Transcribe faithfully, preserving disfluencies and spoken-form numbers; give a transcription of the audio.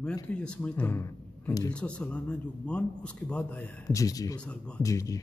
मैं तो ये समझता हूँ कि जलसा सालाना जो मान उसके बाद आया है, जी जी दो साल बाद। जी जी।